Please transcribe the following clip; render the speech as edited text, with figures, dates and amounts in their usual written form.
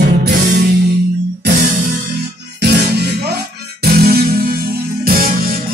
(no speech)